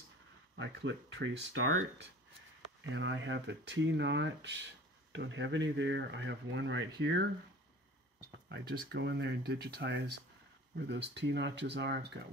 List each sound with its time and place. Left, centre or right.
0.6 s speech: right
8.5 s speech: right